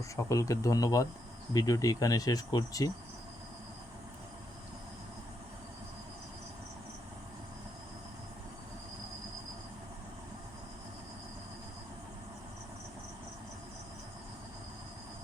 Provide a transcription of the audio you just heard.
সকলকে ধন্যবাদ। ভিডিওটি এখানে শেষ করছি।